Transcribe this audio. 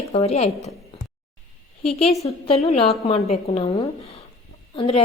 Recovery ಆಯಿತು. ಹೀಗೆ ಸುತ್ತಲೂ ಲಾಕ್ ಮಾಡಬೇಕು ನಾವು. ಅಂದರೆ.